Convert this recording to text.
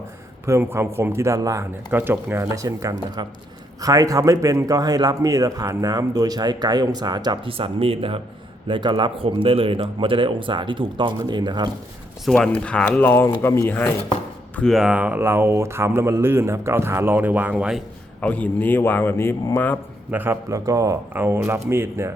เพิ่มความคมที่ด้านล่างเนี่ยก็จบงานได้เช่นกันนะครับ ใครทำไม่เป็นก็ให้รับมีดผ่านน้ำโดยใช้ไกด์องศาจับที่สันมีดนะครับ แล้วก็รับคมได้เลยเนาะมันจะได้องศาที่ถูกต้องนั่นเองนะครับ ส่วนฐานรองก็มีให้เผื่อเราทำแล้วมันลื่นนะครับ ก็เอาฐานรองเนี่ยวางไว้ เอาหินนี้วางแบบนี้มับนะครับ แล้วก็เอารับมีดเนี่ย